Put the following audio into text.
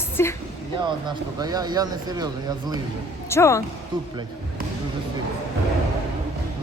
Я одна штука. Я не серйозно, я злий вже. Чого? Тут, блядь, дуже сильно.